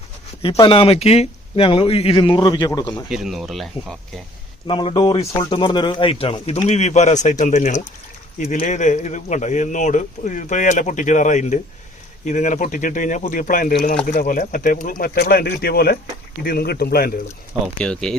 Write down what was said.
ഈ പനാമയ്ക്ക് ഞങ്ങൾ 200 രൂപയ്ക്ക് കൊടുക്കുന്നത്. 200 അല്ലേ? ഓക്കെ. നമ്മൾ ഡോറി സോൾട്ട് എന്ന് പറഞ്ഞൊരു ഐറ്റാണ്. ഇതും വിവി പാരാസ് ഐറ്റം തന്നെയാണ്. ഇതിൽ ഇത് കണ്ടോ, ഈ നോട് ഇപ്പൊ ഇല പൊട്ടിച്ചിടാറായിട്ടുണ്ട്. ഇതിങ്ങനെ പൊട്ടിച്ചിട്ട് കഴിഞ്ഞാൽ പുതിയ പ്ലാന്റുകൾ നമുക്ക് ഇതേപോലെ മറ്റേ പ്ലാന്റ് കിട്ടിയ പോലെ ഇതിൽ നിന്നും കിട്ടും പ്ലാന്റുകൾ. Okay okay.